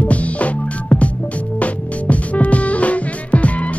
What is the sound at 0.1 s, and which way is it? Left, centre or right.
Music, left.